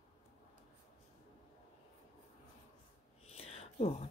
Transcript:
Ja.